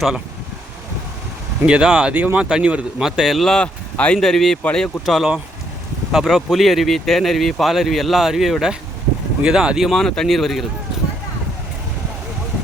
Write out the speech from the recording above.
குற்றாலம் இங்கே தான் அதிகமாக தண்ணி வருது. மற்ற எல்லா ஐந்தருவி, பழைய குற்றாலம், அப்புறம் புலி அருவி, தேனருவி, பாலருவி எல்லா அருவியை விட இங்கே தான் அதிகமான தண்ணீர் வருகிறது.